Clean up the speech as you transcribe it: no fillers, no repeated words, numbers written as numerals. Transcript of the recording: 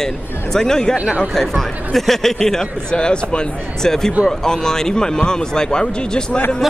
It's like, no, you got no. Okay, fine. You know, so that was fun. So people were online. Even my mom was like, why would you just let him?